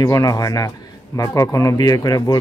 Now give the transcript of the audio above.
বনা হয় না, বা কখনো বিয়ে করে বোর।